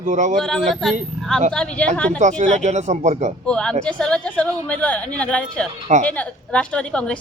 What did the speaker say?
जोरावर जोरावरच नक्की आणि आमचा विजय हा नक्कीच तुमचा असलेला आहे. जनसंपर्क. हो, आमचे सर्वच्या सर्व उमेदवार आणि नगराध्यक्ष हे राष्ट्रवादी काँग्रेस.